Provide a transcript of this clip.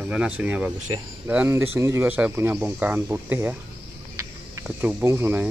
Mudah-mudahan hasilnya bagus ya. Dan di sini juga saya punya bongkahan putih ya, kecubung sebenarnya.